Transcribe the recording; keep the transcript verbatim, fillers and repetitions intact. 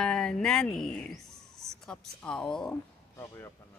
Uh, nanny Scops owl. Probably up in the